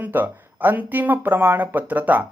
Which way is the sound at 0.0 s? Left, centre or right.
Right.